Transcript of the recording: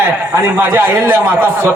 आणि माझ्या अहिल्या माता.